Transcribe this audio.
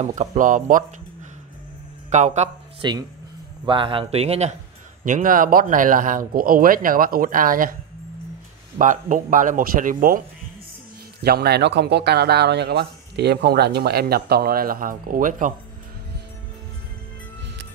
Một cặp loa Bose cao cấp xịn và hàng tuyển hết nha. Những Bose này là hàng của US nha các bác, USA nha. 3 4 301 series 4. Dòng này nó không có Canada đâu nha các bác. Thì em không rành nhưng mà em nhập toàn loại này là hàng của US không.